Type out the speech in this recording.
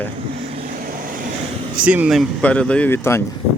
Всім ним передаю вітання.